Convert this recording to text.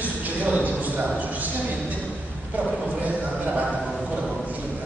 Cercherò di dimostrarlo successivamente, però prima vorrei andare avanti ancora con il.